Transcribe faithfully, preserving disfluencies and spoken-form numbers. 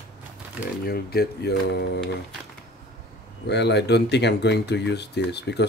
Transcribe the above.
Then you'll get your, well, I don't think I'm going to use this because